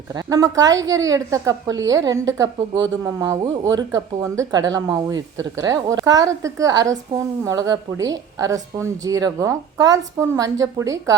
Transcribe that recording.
நம்ம காய்கறி எடுத்த கப்புலேயே 2 கப்பு கோதுமை மாவு, 1 கப்பு வந்து கடலை மாவு எடுத்துருக்கிறேன். ஒரு காரத்துக்கு அரை ஸ்பூன் மிளகா பொடி, அரை ஸ்பூன் ஜீரகம், 1/4 ஸ்பூன் மஞ்சள் பொடி,